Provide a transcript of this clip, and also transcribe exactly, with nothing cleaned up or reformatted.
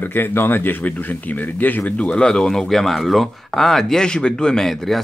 Perché no, non è dieci per due centimetri, dieci per due, allora devono chiamarlo, ah, dieci per due metri, ah.